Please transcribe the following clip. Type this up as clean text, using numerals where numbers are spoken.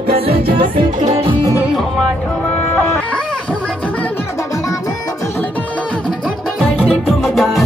गल जाट करी। ठुमका।